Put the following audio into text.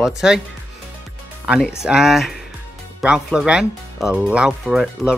Quality. And it's Ralph Lauren, or Ralph.